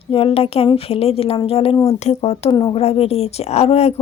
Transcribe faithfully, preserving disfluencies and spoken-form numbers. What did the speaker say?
জলটাকে আমি ফেলে দিলাম। জলের মধ্যে কত নোংরা বেরিয়েছে। আরও এক।